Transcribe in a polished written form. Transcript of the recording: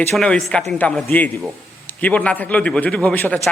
পেছনে ওই স্কার্টিংটা আমরা দিয়েই দিব, কিবোর্ড না থাকলেও দিব, যদি ভবিষ্যতে।